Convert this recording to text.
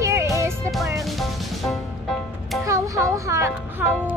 Here is the parang how.